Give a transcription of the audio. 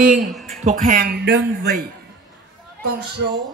Thuộc hàng đơn vị con số.